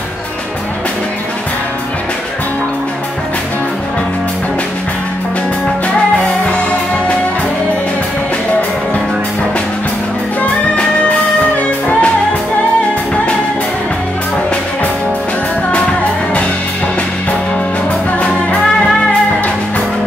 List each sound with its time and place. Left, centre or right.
11.5 s music: left
15.7 s music: left